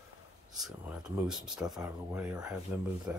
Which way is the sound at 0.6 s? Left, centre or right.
Centre.